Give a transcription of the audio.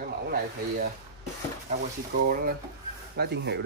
Cái mẫu này thì Awasico nó lấy thương hiệu.